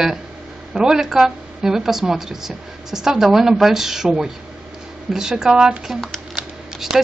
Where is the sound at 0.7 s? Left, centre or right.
Centre.